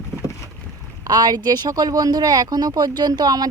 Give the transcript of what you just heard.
আর যে সকল বন্ধুরা এখনও পর্যন্ত আমাদের